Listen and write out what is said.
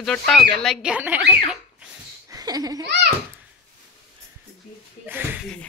जोटा हो गया, लग गया ना।